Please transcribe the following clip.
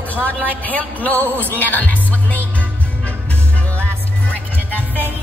Clawed my pimp nose, never mess with me. Last prick did that face.